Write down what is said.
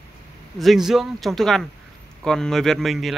dinh dưỡng trong thức ăn. Còn người Việt mình thì